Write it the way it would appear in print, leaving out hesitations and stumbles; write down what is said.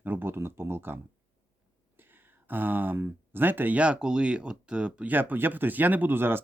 роботу над помилками. Знаєте, я коли от я повторюсь, я не буду зараз.